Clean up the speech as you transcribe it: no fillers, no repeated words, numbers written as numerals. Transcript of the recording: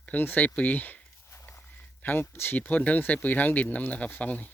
ถึงใส่ปุ๋ย ทั้งฉีดพ่นทั้งใส่ปุ๋ยทั้งดินน้ำนะครับ ฟังนี่